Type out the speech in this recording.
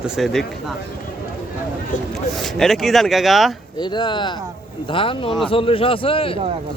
এদিক এটা কি ধান কাকা? এটা ধান 39 আছে।